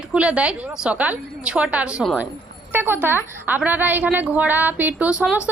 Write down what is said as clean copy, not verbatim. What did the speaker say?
খুলে দেয় সকাল 6টার সময়। একটা কথা, আপনারা এখানে ঘোড়া, পিট্টু সমস্ত।